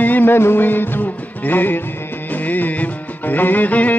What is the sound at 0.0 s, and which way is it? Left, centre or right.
Music, left.